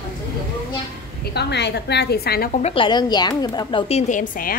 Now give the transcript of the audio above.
Mình sử dụng luôn nha. Thì con này thật ra thì xài nó cũng rất là đơn giản. Đầu tiên thì em sẽ